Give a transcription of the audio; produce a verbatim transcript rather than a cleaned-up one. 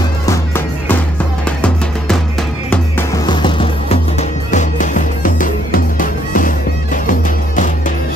(no speech)